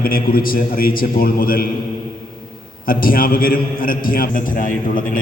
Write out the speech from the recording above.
കുറിച്ച് അറിയിച്ചപ്പോൾ മുതൽ അധ്യാപകരും അനധ്യാപകരായിട്ടുള്ള നിങ്ങളെ.